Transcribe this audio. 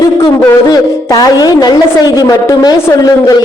இருக்கும்போது தாயே நல்ல செய்தி மட்டுமே சொல்லுங்கள்.